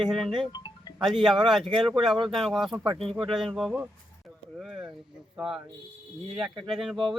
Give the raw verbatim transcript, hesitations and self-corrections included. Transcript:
చేశారండి. అది ఎవరు అధికారులు కూడా ఎవరు దానికోసం పట్టించుకోవట్లేదండి బాబు. ఇప్పుడు నీళ్ళు ఎక్కట్లేదండి బాబు.